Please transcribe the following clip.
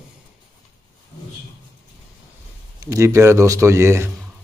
जी प्यारे दोस्तों, ये।